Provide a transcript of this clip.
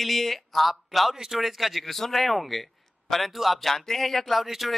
लिए आप cloud storage का जिक्र सुन रहे होंगे, परंतु आप जानते हैं यह क्लाउड स्टोरेज।